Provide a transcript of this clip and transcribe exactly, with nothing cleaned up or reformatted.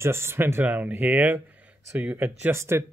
Adjustment around here. So you adjust it.